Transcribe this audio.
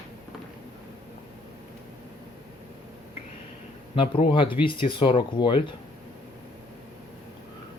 Напруга 240 вольт.